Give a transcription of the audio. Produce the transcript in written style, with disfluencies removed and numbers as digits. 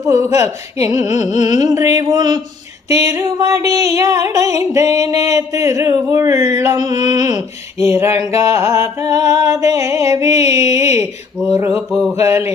புகழ் இன்றி உன் திருவடியடைந்தேனே திருவுள்ளம் இறங்காதா தேவி ஒரு புகழ்.